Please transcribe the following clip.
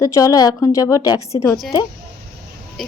তো চলো এখন যাব ট্যাক্সি ধরতে।